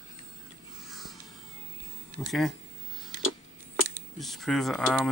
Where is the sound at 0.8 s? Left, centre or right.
Centre.